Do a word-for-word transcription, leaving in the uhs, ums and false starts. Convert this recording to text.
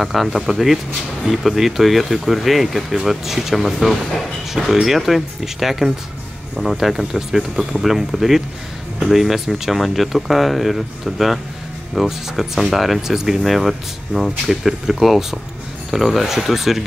Kantą padaryt, jį padaryt toj vietoj, kur reikia. Tai vat šičia maždaug šitoj vietoj, ištekint, manau, tekintojas turėtų be problemų padaryt. Tada įmesim čia manžetuką ir tada gausis, kad sandarinsis grynai vat, nu, kaip ir priklauso. Toliau dar šitus irgi.